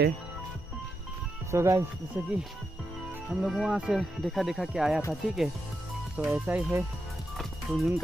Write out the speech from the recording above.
So guys जैसे कि हम लोग वहाँ से देखा देखा के आया था, ठीक है। तो ऐसा ही है।